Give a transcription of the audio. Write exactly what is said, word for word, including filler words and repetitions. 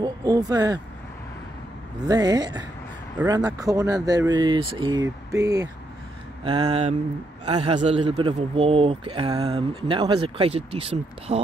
Over there, around that corner, there is a bay. Um, it has a little bit of a walk. Um, now has a quite a decent park.